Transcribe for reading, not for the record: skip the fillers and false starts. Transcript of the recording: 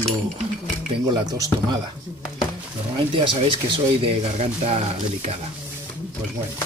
Tengo la tos tomada. Normalmente ya sabéis que soy de garganta delicada. Pues bueno.